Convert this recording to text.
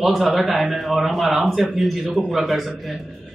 बहुत ज़्यादा टाइम है और हम आराम से अपनी उन चीज़ों को पूरा कर सकते हैं।